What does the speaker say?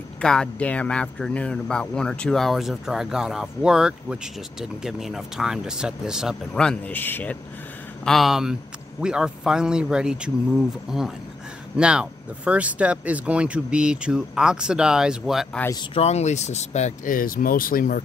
Goddamn afternoon, about 1 or 2 hours after I got off work, which just didn't give me enough time to set this up and run this shit. We are finally ready to move on. Now, the first step is going to be to oxidize what I strongly suspect is mostly